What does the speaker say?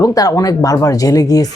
এবং তারা অনেক বারবার জেলে গিয়েছে।